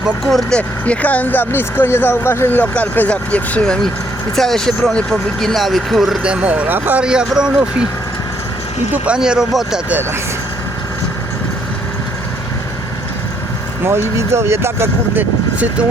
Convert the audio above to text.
Bo kurde, jechałem za blisko, nie zauważyłem i o karpę zapieprzyłem i całe się brony powyginały, kurde mol. Awaria bronów i dupa nie robota teraz. Moi widzowie, taka kurde sytuacja.